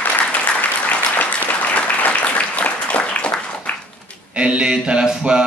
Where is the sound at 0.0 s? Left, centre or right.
Left.